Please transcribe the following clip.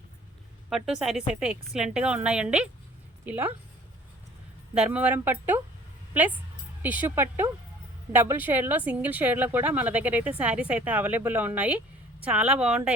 పట్టు శారీస్ అయితే ఎక్సలెంట్గా ఉన్నాయండి. ఇలా ధర్మవరం పట్టు ప్లస్ టిష్యూ పట్టు, డబుల్ షేడ్లో, సింగిల్ షేడ్లో కూడా మన దగ్గర అయితే శారీస్ అయితే అవైలబుల్లో ఉన్నాయి. చాలా బాగుంటాయి.